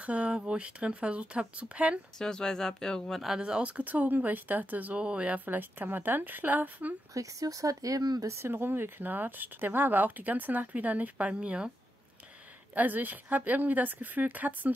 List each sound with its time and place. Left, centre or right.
0.0 s speech: right
2.1 s speech: centre
3.3 s speech: centre
7.2 s speech: right
8.3 s speech: right; by 11.7 s centre
12.7 s speech: right